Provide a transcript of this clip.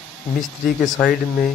मिस्त्री के साइड में।